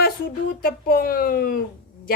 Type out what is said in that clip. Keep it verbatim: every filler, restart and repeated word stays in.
Sudu tepung.